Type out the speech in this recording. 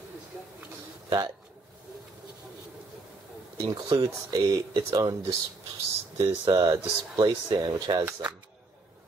That includes its own display stand, which has some.